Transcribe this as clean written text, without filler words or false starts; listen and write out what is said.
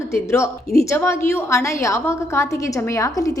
ನಿಜವಾಗಿಯೂ ಹಣ ಯಾವಾಗ ಖಾತೆಗೆ ಜಮೆಯಾಗಲಿದೆ?